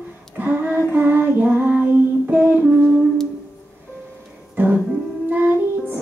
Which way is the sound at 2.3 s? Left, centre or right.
Right.